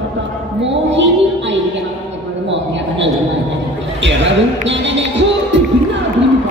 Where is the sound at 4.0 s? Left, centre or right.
Right.